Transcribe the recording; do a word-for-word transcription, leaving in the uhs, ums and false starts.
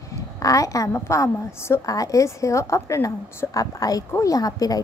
I am a farmer. So I is here a pronoun. So आप आई को यहाँ पे राइट।